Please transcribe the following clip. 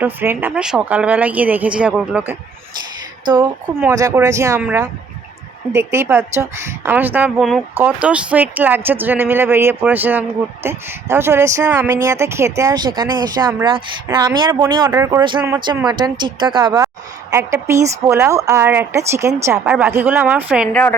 Friend. আমরা সকালবেলা গিয়ে দেখেছি ঠাকুরগুলোকে, তো খুব মজা করেছি আমরা। দেখতেই পাচ্ছ আমার সাথে আমার বনু কত সুইট লাগছে, দুজনে মিলে বেরিয়ে পড়েছিলাম ঘুরতে। তারপর চলে এসেছিলাম আমিনিয়াতে খেতে। আর সেখানে এসে আমরা, মানে আমি আর বনি অর্ডার করেছিলাম হচ্ছে মাটন টিক্কা কাবাব, একটা পিস পোলাও আর একটা চিকেন চাপ, আর বাকিগুলো আমার ফ্রেন্ডরা অর্ডার।